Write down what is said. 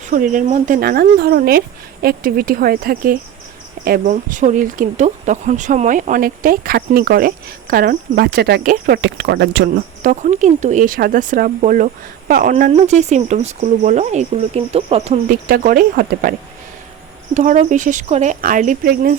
শরীরের মধ্যে নানান ধরনের অ্যাক্টিভিটি হয়ে থাকে এবং শরীর কিন্তু তখন সময় অনেকটাই খাটনি করে, কারণ বাচ্চাটাকে প্রোটেক্ট করার জন্য। তখন কিন্তু এই সাদা স্রাব বলো বা অন্যান্য যে সিমটমসগুলো বলো, এগুলো কিন্তু প্রথম দিকটা করেই হতে পারে। ধরো বিশেষ করে আর্লি প্রেগনেন্সি।